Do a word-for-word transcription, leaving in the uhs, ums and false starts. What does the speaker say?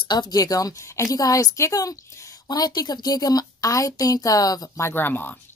Of gingham. And you guys, gingham, when I think of gingham, I think of my grandma.